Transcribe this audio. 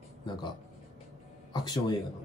なんかアクション映画なん。